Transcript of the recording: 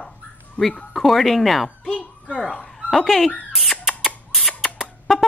Recording now. Pink girl. Okay.